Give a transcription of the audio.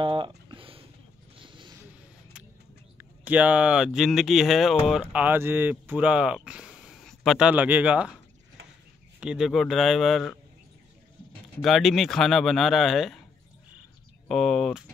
क्या ज़िंदगी है। और आज पूरा पता लगेगा कि देखो ड्राइवर गाड़ी में खाना बना रहा है और।